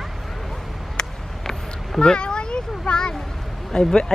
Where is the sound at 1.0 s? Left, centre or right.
Left.